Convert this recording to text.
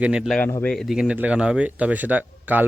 Net লাগানো হবে, এদিকে নেট লাগানো হবে, তবে সেটা কাল।